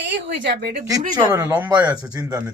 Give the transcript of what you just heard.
এই হয়ে যাবে, এটা ঘুরে কিচ্ছু হবে না, লম্বাই আছে, চিন্তা নেই।